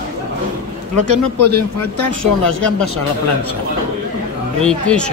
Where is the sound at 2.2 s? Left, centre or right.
Right.